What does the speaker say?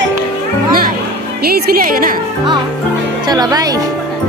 ना, ये स्कूल ही आएगा ना? चलो बाय।